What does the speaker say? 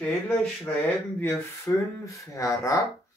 Stelle schreiben wir 5 herab.